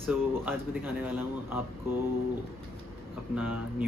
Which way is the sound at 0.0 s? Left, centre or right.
Centre.